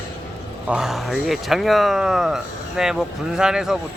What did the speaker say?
아, 이게 작년에 뭐 군산에서부터.